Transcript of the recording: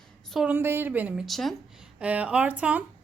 Sorun değil benim için. Artan.